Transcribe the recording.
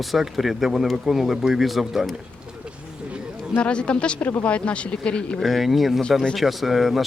Секторі, де вони виконували бойові завдання. Наразі там теж перебувають наші лікарі і Ні, на даний час.